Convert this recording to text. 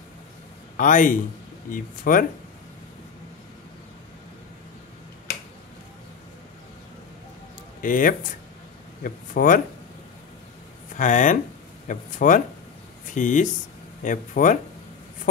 I, E for F, F for fan, F for fish, F for.